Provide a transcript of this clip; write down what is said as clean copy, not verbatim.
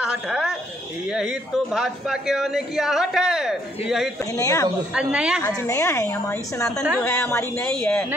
आहट है, यही तो भाजपा के आने की आहट है, यही तो नया आज नया है। हमारी सनातन जो है हमारी नई है।